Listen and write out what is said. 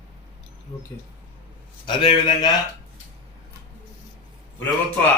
Okay. అదేవిధంగా ప్రభుత్వ.